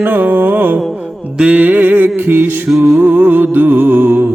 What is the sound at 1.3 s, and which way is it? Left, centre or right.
Music, right.